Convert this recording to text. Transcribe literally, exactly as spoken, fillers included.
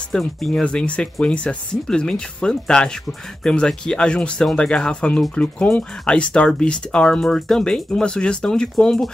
Tampinhas em sequência, simplesmente fantástico. Temos aqui a junção da garrafa núcleo com a Star Beast Armor também, uma sugestão de combo.